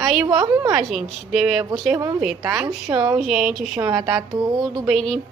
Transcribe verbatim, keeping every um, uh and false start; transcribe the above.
Aí eu vou arrumar, gente. Vocês vão ver, tá? E o chão, gente, o chão já tá tudo bem limpinho.